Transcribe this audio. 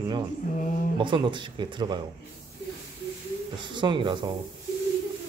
먹선 넣듯이 그게 들어가요. 수성이라서.